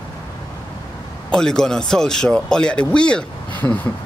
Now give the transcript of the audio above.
Ole Gunnar Solskjaer, Ole at the wheel.